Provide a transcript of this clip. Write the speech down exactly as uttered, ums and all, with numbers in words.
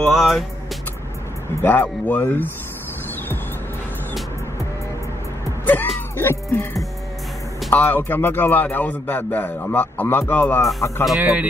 Lie. That was. Alright, okay, I'm not gonna lie, that wasn't that bad. I'm not I'm not gonna lie, I kind of fucked